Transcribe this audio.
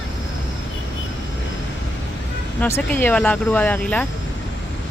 No sé qué lleva la grúa de Aguilar.